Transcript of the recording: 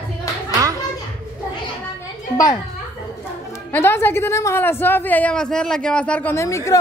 Ah. Vaya. Entonces aquí tenemos a la Sofía, ella va a ser la que va a estar con el micrófono.